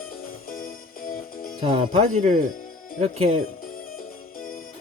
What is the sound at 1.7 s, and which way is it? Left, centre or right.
Speech, right.